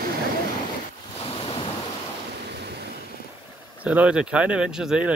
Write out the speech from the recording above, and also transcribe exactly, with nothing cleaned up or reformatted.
So Leute, keine Menschenseele.